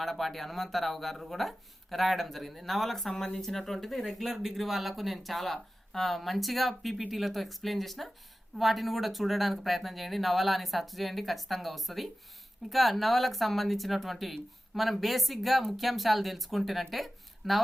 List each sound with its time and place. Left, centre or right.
0.0 s speech: centre